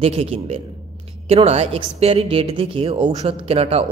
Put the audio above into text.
দেখে কিনবেন, কেননা এক্সপায়ারি ডেট দেখে ঔষধ কেনাটা।